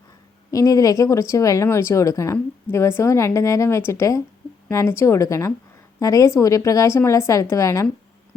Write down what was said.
ഇനി ഇതിലേക്ക് കുറച്ച് വെള്ളം ഒഴിച്ചു കൊടുക്കണം. ദിവസവും 2 നേരം വെച്ചിട്ട് നനച്ചു കൊടുക്കണം. നിറയെ സൂര്യപ്രകാശമുള്ള സ്ഥലത്ത് വേണം.